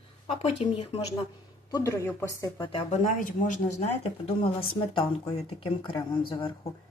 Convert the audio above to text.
А потім їх можна пудрою посипати, або навіть можна, знаєте, подумала, сметанкою, таким кремом зверху.